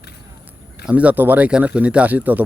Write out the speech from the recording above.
আমি যতবার এখানে ফেনীতে আসি তত।